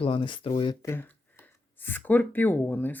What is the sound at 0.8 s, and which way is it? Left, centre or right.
Speech, left.